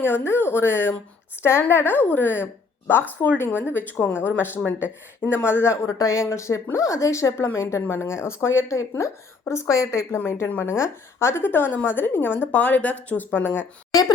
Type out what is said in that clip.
நீங்கள் வந்து ஒரு ஸ்டாண்டர்டாக ஒரு பாக்ஸ் ஃபோல்டிங் வந்து வச்சுக்கோங்க. ஒரு மெஷர்மெண்ட்டு இந்த மாதிரி தான். ஒரு ட்ரையாங்கிள் ஷேப்னால் அதே ஷேப்பில் மெயின்டைன் பண்ணுங்கள். ஸ்கொயர் டைப்னால் ஒரு ஸ்கொயர் டைப்பில் மெயின்டைன் பண்ணுங்கள். அதுக்கு தகுந்த மாதிரி நீங்கள் வந்து poly back choose பண்ணுங்கள்.